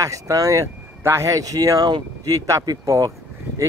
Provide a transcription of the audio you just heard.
Castanha da região de Itapipoca.